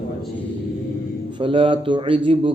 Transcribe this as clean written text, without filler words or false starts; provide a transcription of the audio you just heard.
ഫലാ തുഅ്ജിബുക.